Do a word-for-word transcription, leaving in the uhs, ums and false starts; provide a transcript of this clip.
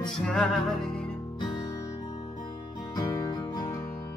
Time.